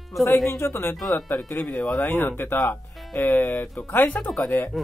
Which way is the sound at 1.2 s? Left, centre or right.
Left.